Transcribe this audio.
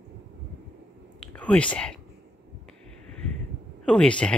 Who is that? Who is that?